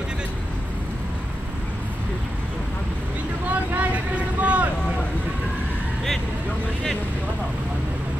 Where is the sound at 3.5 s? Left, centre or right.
Right.